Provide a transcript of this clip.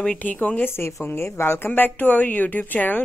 सभी ठीक होंगे, सेफ होंगे। Welcome back to our YouTube channel.